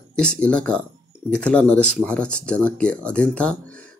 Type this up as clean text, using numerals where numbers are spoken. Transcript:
इस इलाका मिथिला नरेश महाराज जनक के अधीन था।